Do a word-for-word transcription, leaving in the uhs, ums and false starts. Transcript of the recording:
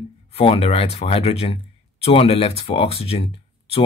four on the right for hydrogen, two on the left for oxygen, two.